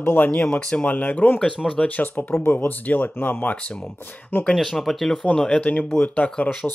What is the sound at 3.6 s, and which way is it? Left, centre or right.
Speech, left.